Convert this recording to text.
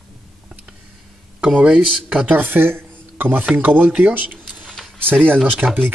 Como veis, 14,5 voltios serían los que aplica.